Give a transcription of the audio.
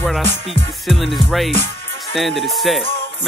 Word I speak, the ceiling is raised, standard is set.